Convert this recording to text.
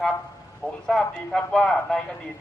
ครับ ผมทราบดีครับว่าในอดีต